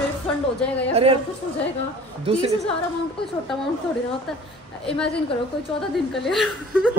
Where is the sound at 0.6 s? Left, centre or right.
Centre.